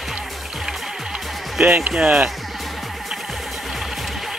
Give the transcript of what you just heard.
Pięknie.